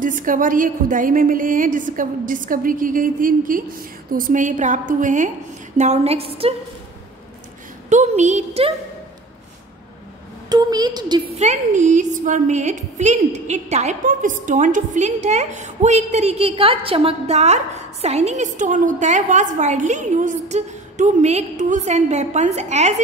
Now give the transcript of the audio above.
Discover, ये खुदाई में मिले हैं, डिस्कवरी की गई थी इनकी, तो उसमें ये प्राप्त हुए हैं। Now next, to meet different needs were made flint, a type of stone. जो फ्लिंट है वो एक तरीके का चमकदार शाइनिंग स्टोन होता है, was widely used to make tools and weapons as.